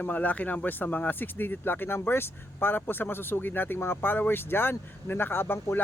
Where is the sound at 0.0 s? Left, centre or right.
Left.